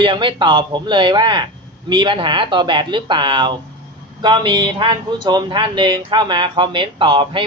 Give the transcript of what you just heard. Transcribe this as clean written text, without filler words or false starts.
ยังไม่ตอบผมเลยว่ามีปัญหาต่อแบตหรือเปล่า ก็มีท่านผู้ชมท่านหนึ่งเข้ามาคอมเมนต์ตอบให้